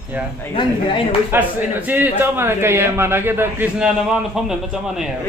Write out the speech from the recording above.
ꯅꯪꯒꯤꯗꯤ ꯑꯩꯅ ꯋꯤꯁ ꯑꯁ, ꯁꯤ ꯆꯞ ꯃꯥꯟꯅꯩ, ꯀꯩ ꯃꯥꯟꯅꯒꯦꯗ ꯀ꯭ꯔꯤꯁꯅ ꯅꯃꯥꯡꯗ ꯐꯝ ꯂꯩꯔꯝꯕ ꯆꯞ ꯃꯥꯟꯅꯩ ꯍꯥꯏꯕ꯫